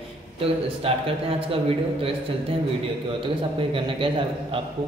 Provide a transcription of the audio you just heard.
तो स्टार्ट करते हैं आज का वीडियो। तो गाइस चलते हैं वीडियो की ओर। तो गाइस आपको ये करना क्या है, आपको।